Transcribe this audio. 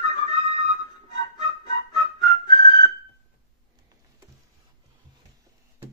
(no speech)